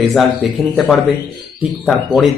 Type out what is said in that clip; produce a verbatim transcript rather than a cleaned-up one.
Result দেখে নিতে পারবে। ঠিক তারপরে।